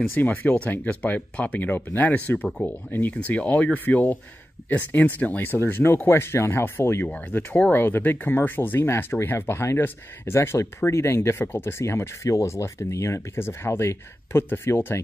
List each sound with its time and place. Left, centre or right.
0.1 s speech: left
7.1 s speech: left
11.8 s speech: left